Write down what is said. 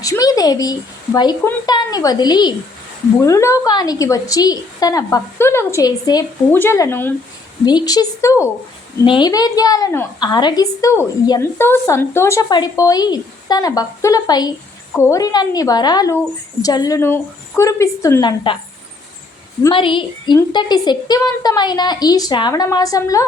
లక్ష్మీదేవి వైకుంఠాన్ని వదిలి భూలోకానికి వచ్చి తన భక్తులు చేసే పూజలను వీక్షిస్తూ, నైవేద్యాలను ఆరగిస్తూ ఎంతో సంతోషపడిపోయి తన భక్తులపై కోరినన్ని వరాలు జల్లును కురిపిస్తుందంట. మరి ఇంతటి శక్తివంతమైన ఈ శ్రావణ మాసంలో.